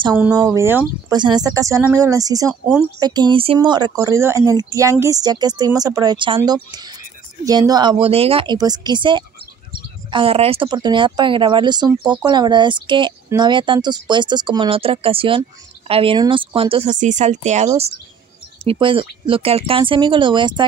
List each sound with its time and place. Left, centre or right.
0.0 s speech: centre